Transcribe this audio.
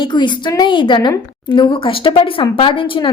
నీకు ఇస్తున్న ఈ ధనం నువ్వు కష్టపడి సంపాదించిన.